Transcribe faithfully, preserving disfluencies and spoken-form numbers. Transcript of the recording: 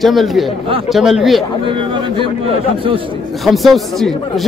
ثمن البيع، ثمن البيع خمسة وستين. خمسة وستين.